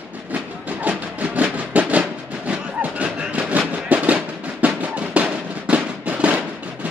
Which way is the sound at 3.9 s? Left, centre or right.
Right.